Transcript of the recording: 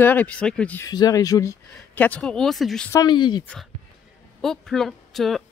Et puis c'est vrai que le diffuseur est joli. 4 €, c'est du 100 ml. Aux plantes.